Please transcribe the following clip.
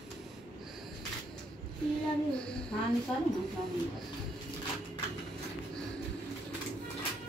पीला भी हो गया। हाँ निकालो ना, निकालो।